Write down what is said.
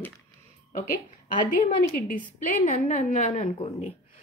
Okay, అదే మనకి display నన్ అన్నాను అనుకోండి.